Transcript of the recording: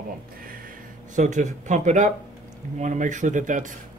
So to pump it up, you want to make sure that that's